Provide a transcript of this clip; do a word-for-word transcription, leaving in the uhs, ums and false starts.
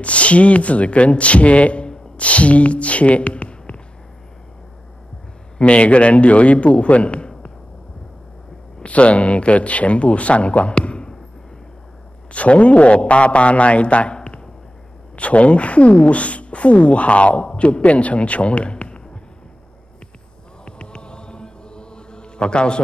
妻子跟切妻切，每个人留一部分，整个全部散光。从我爸爸那一代，从富富豪就变成穷人。我告诉。